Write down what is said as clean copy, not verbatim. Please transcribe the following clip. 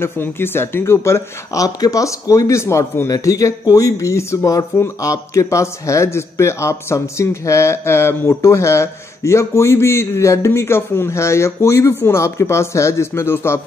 Phone की setting के ऊपर आपके पास कोई भी स्मार्टफोन है, ठीक है, कोई भी स्मार्टफोन आपके पास है जिसपे आप सैमसंग है, मोटो है या कोई भी रेडमी का फोन है या कोई भी फोन आपके पास है जिसमें दोस्तों आपको।